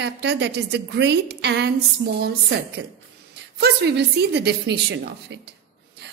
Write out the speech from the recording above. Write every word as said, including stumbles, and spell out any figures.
Chapter, that is the great and small circle. First we will see the definition of it.